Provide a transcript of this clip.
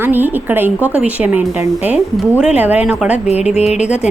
కానీ ఇక్కడ ఇంకొక విషయం ఏంటంటే బూరెలు ఎవరైనా కూడా వేడి వేడిగా.